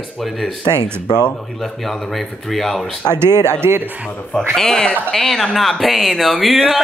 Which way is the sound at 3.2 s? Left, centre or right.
Right.